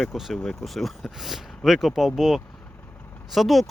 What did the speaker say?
Викосив, викопав, бо садок.